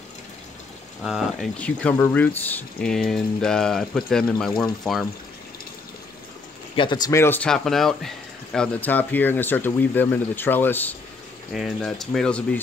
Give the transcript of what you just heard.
And cucumber roots, and I put them in my worm farm. Got the tomatoes topping out the top here. I'm going to start to weave them into the trellis, and tomatoes will be